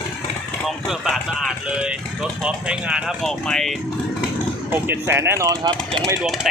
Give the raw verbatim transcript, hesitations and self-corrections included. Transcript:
ห้องเครื่องสะอาดสะอาดเลย รถพร้อมใช้งานครับออกใหม่ หกเจ็ดแสนแน่นอนครับ ยังไม่รวมแต่ง